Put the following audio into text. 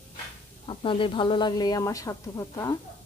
আপনাদের ভালো লাগলেই আমার সার্থকতা।